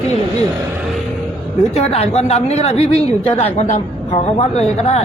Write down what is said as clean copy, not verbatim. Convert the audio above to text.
ที่เลยพี่ หรือเจอด่านควันดำนี่ก็ได้พี่วิ่งอยู่เจอด่านควันดำขอเขาวัดเลยก็ได้